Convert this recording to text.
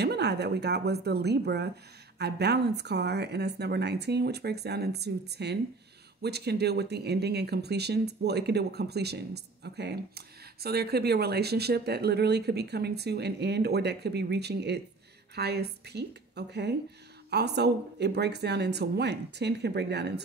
Gemini that we got was the Libra iBalance card, and that's number 19, which breaks down into 10, which can deal with the ending and completions. Well, it can deal with completions, okay? So there could be a relationship that literally could be coming to an end, or that could be reaching its highest peak, okay? Also, it breaks down into 1. 10 can break down into